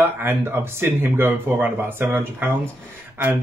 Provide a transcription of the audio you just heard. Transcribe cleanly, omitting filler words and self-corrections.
And I've seen him going for around about £700. And